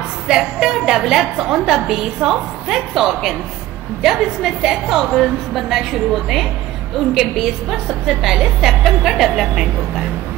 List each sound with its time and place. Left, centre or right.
0.3 s a woman's voice: centre